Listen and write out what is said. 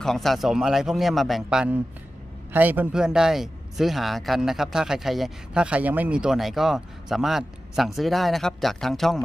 ของสะสมอะไรพวกนี้มาแบ่งปัน ให้เพื่อนๆได้ซื้อหากันนะครับถ้าใครยังไม่มีตัวไหนก็สามารถสั่งซื้อได้นะครับจากทางช่อง